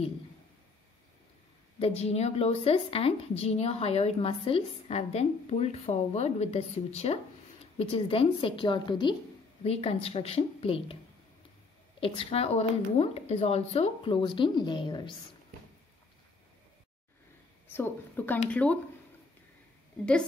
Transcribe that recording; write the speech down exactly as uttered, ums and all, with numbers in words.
The genioglossus and geniohyoid muscles are then pulled forward with the suture, which is then secured to the reconstruction plate. Extraoral wound is also closed in layers. So to conclude, this